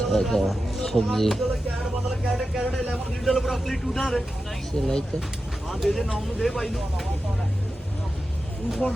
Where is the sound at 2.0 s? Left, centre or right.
Centre.